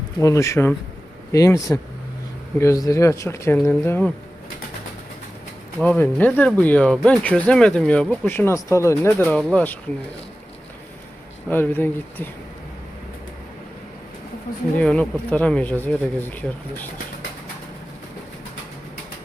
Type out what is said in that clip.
Oluşum. İyi misin? Gözleri açık kendinde ama. Abi nedir bu ya? Ben çözemedim ya. Bu kuşun hastalığı nedir Allah aşkına ya? Harbiden gitti. Leon'u kurtaramayacağız öyle gözüküyor arkadaşlar.